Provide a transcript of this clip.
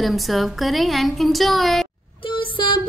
सर्व करें and enjoy. तो सब।